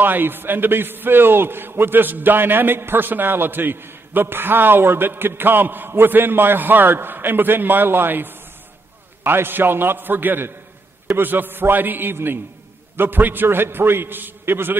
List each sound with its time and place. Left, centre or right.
0.0 s a man's voice: right